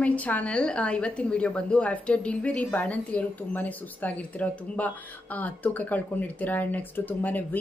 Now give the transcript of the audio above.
My channel. ಇವತ್ತಿನ video ಬಂದು after delivery ಬಾಣಂತಿಯರು ತುಂಬಾ ಸುಸ್ತಾಗಿರ್ತೀರ, ತುಂಬ ತೂಕ ಕಳ್ಕೊಂಡಿರ್ತೀರ ಆ್ಯಂಡ್ ನೆಕ್ಸ್ಟು ತುಂಬಾ.